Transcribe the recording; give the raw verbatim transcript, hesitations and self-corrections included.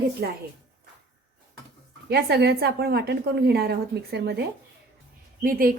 घेतला आहे. या सगळ्याचं आपण वाटण करून घेणार आहोत मिक्सरमध्ये. मी ते एक.